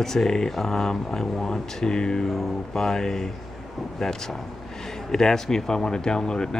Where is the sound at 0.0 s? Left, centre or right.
Centre.